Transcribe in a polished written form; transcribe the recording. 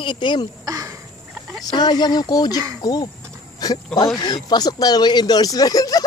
Itim. Sayang yung Kojic ko. Kojic? Pasok na naman yung endorsement.